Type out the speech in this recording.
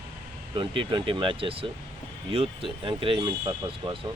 20-20 matches youth encouragement purpose కోసం.